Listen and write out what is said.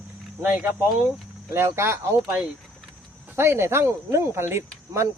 ในกระป๋องแล้วก็เอาไป ใส่ในถัง1,000 ลิตรมัน